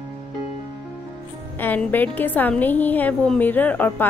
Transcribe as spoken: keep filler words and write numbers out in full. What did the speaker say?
And bed के सामने ही है वो मिरर और।